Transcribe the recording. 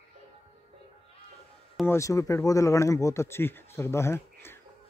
वासियों के पेड़ पौधे लगाने में बहुत अच्छी श्रद्धा है।